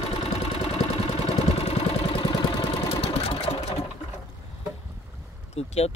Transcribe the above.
Cứ kéo.